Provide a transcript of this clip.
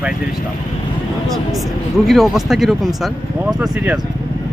Staff. রুগীর অবস্থা কীরকম স্যার? অবস্থা সিরিয়াস।